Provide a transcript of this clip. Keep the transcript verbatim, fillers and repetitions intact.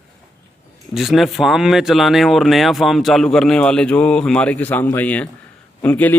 जिसने फार्म में चलाने और नया फार्म चालू करने वाले जो हमारे किसान भाई हैं उनके लिए।